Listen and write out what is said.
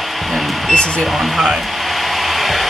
And this is it on high.